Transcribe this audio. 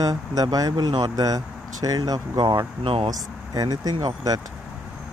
The Bible nor the child of God knows anything of that.